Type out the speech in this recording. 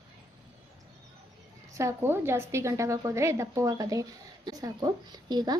ಸಾಕು, ಜಾಸ್ತಿ ಗಂಟಾಗಕ್ಕೆ ಹೋದರೆ ದಪ್ಪವಾಗದೆ ಸಾಕು. ಈಗ.